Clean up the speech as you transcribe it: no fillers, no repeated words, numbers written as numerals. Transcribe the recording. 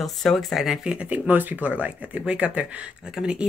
So excited. I think most people are like that. They wake up, they're like, I'm going to eat.